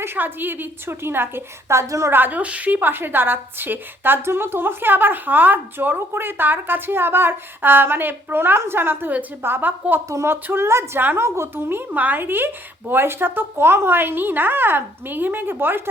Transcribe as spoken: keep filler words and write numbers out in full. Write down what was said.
সাজিয়ে দিচ্ছ টিনাকে, তার জন্য রাজশ্রী পাশে দাঁড়াচ্ছে, তার জন্য তোমাকে আবার হাত জড়ো করে তার কাছে আবার মানে প্রণাম জানাতে হয়েছে। বাবা কত নছল্লা জানো গো তুমি, মায়েরই বয়সটা তো কম হয়নি না, মেঘে মেঘে বয়সটা।